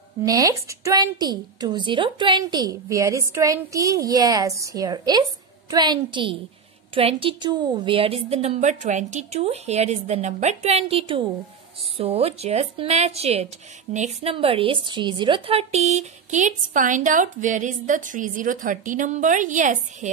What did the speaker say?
Next 20. 2 0 20. Where is 20? Yes, here is 20. 22. Where is the number 22? Here is the number 22. So just match it. Next number is 30 30. Kids, find out where is the 30 30 number. Yes, here.